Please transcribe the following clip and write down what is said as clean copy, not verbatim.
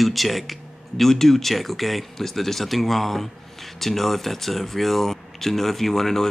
Dude check. Do a dude check, okay? There's nothing wrong to know if that's a real, to know if you want to know.